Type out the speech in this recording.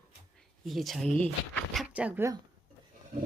이게 저희 탁자고요.